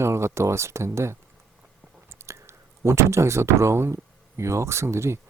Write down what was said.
갔다 왔을 텐데 온천장에서 돌아온 유학생들이.